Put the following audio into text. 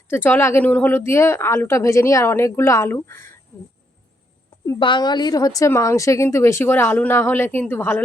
তো চলো আগে নুন হলুদ দিয়ে আলুটা ভেজে নিই। আর অনেকগুলো আলু, বাঙালির হচ্ছে মাংসে কিন্তু বেশি করে আলু না হলে কিন্তু ভালো।